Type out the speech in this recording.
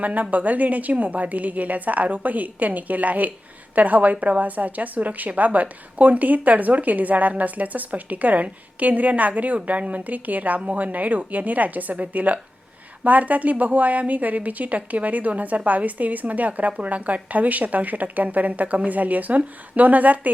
बगल देण्याची मुभा दिली गेल्याचा आरोपही त्यांनी केला आहे. तर हवाई प्रवासाच्या सुरक्षेबाबत कोणतीही तडजोड केली जाणार नसल्याचं स्पष्टीकरण केंद्रीय नागरी उड्डाण मंत्री के. राममोहन नायडू यांनी राज्यसभेत दिलं. भारतातली बहुआयामी गरिबीची टक्केवारी 2022-23मध्ये 11.28 टक्क्यांपर्यंत कमी झाली असून 2023.